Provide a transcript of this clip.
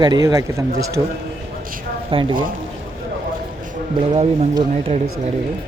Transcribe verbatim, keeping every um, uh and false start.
ಗಾಡಿ ಈಗ ಹಾಕಿದ್ದಾನೆ just ಪಾಯಿಂಟಿಗೆ. Belagavi Mangaluru night Riders ಗಾಡಿ ಇದು.